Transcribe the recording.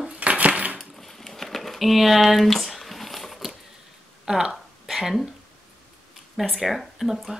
And pen, mascara, and lip gloss.